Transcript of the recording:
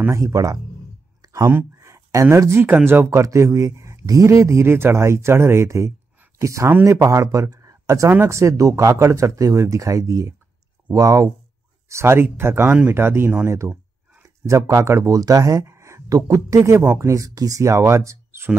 ही पड़ा। हम energy conserve करते हुए धीरे धीरे चढ़ाई चढ़ रहे थे कि सामने पहाड़ पर अचानक से दो काकड़ चढ़ते हुए दिखाई दिए। वाव, सारी थकान मिटा दी इन्होंने तो। जब काकड़ बोलता है तो कुत्ते के भौंकने की सी आवाज सुना।